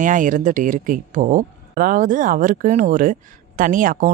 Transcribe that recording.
இருந்துட்டு இருக்குது இப்போது. அதாவது அவருக்குன்னு ஒரு தனி அக்கௌண்ட்.